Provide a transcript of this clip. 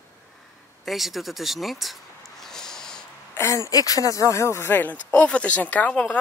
Deze doet het dus niet. En ik vind dat wel heel vervelend. Of het is een kabelbrak.